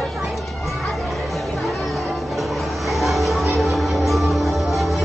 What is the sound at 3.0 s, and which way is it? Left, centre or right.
Music, centre.